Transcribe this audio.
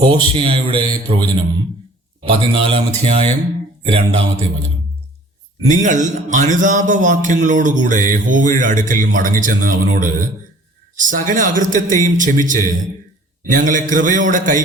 ഹോശേയയുടെ പ്രവചനം 14-ാം അധ്യായം 2-ാമത്തെ വചനം. നിങ്ങൾ അനുതാപവാക്യങ്ങളോടുകൂടെ യഹോവയുടെ അടുക്കൽ മടങ്ങിച്ചെന്ന് അവനോട് സകല അകൃത്യത്തെയും ക്ഷമിച്ച് ഞങ്ങളെ കൃപയോടെ.